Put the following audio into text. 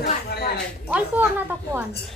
অল্প না তো কোন।